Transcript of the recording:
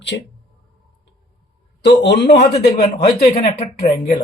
তো অন্য হাতে দেখবেন হয়তো এখানে একটা ট্রায়াঙ্গেল।